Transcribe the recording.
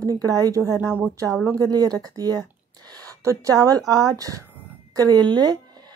अपनी कढ़ाई जो है ना वो चावलों के लिए रख दी है। तो चावल आज करेले।